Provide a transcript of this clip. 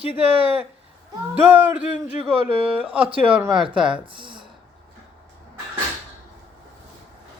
2'de dördüncü golü atıyor Mertens.